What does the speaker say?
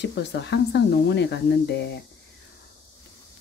싶어서 항상 농원에 갔는데.